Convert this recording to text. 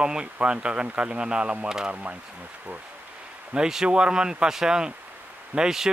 Komwi pwehn kak en kalinganahla mwarahr, Maing Semes Koht. Nei sewar men pasehng nei.